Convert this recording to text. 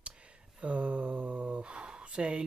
Se il